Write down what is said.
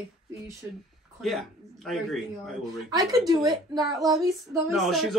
You should clean. Yeah, I agree. I will rake. I could do it. Not let me. No, she's.